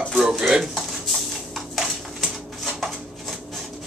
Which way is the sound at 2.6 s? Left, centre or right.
Centre.